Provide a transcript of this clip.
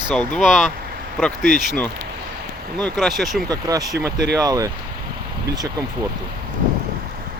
САЛ 2 практично. Ну і краща шумка, кращі матеріали, більше комфорту.